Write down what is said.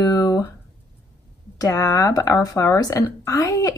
Dab our flowers, and I